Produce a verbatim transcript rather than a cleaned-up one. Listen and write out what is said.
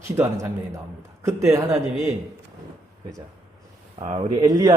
기도하는 장면이 나옵니다. 그때 하나님이, 그죠? 아, 우리 엘리야.